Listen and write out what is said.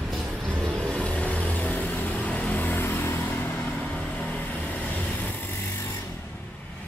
(no speech)